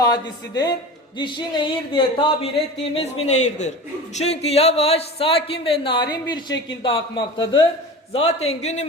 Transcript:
Vadisidir. Dişi nehir diye tabir ettiğimiz bir nehirdir. Çünkü yavaş, sakin ve narin bir şekilde akmaktadır. Zaten günümüz